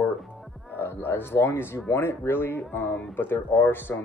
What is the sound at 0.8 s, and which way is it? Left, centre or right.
A man's voice, left.